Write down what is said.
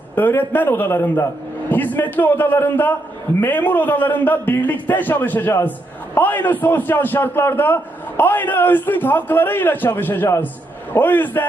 Öğretmen odalarında, hizmetli odalarında, memur odalarında birlikte çalışacağız. Aynı sosyal şartlarda, aynı özlük haklarıyla çalışacağız. O yüzden.